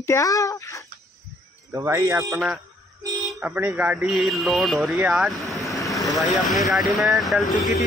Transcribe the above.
क्या? तो भाई अपनी गाड़ी लोड हो रही है आज। तो भाई अपनी गाड़ी में डल चुकी थी।